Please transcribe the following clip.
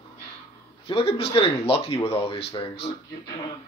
I feel like I'm just getting lucky with all these things.